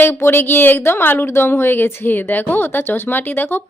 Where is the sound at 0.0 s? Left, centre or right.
Left.